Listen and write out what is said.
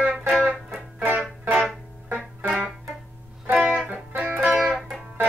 (no speech)